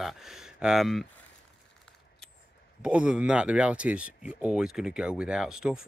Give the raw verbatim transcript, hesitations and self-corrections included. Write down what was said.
Um, but other than that, the reality is you're always gonna go without stuff.